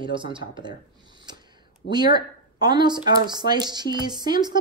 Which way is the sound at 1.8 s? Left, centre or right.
Left.